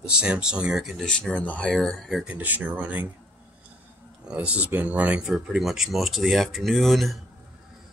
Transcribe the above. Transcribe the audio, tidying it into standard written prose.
The Samsung air conditioner and the Haier air conditioner running. This has been running for pretty much most of the afternoon.